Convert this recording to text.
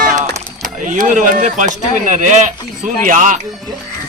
இவர் வந்து first winner Surya.